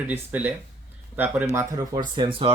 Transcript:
Display, তারপরে মাথার উপর সেন্সর।